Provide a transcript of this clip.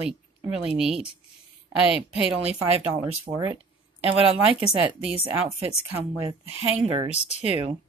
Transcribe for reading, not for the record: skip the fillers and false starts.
Really, really neat. I paid only $5 for it. And what I like is that these outfits come with hangers too.